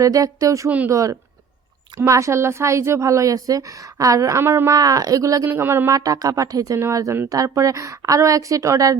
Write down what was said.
দেখতেও সুন্দর, মাশাল্লাহ, সাইজও ভালোই আছে। আর আমার মা এগুলা কিন্তু আমার মা টাকা পাঠাইছে নেওয়ার জন্য। তারপরে আরও এক সেট অর্ডার।